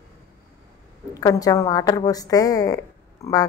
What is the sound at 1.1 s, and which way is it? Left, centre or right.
A woman's voice, centre.